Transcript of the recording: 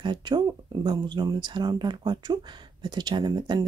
በሙዝ ነው የምንሰራው እንዳልኳችሁ። በተቻለ መጠን።